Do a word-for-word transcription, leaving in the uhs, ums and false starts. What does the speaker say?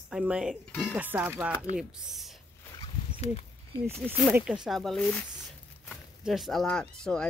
I my cassava leaves. See, this is my cassava leaves. There's a lot, so I